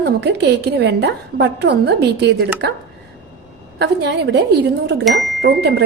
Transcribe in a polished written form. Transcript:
നമുക്ക് കേക്കിന് വേണ്ട ബട്ടർ ഒന്ന് ബീറ്റ് ചെയ്തെടുക്കാം. അപ്പോൾ ഞാനിവിടെ 200 ഗ്രാം റൂം